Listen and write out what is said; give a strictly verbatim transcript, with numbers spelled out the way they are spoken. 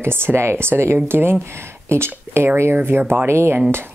Today, so that you're giving each area of your body and